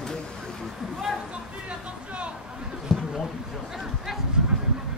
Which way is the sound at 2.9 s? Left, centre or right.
Centre.